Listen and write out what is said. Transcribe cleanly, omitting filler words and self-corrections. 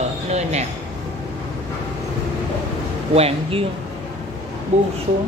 Nơi nào? Hoàng Dương buông xuống.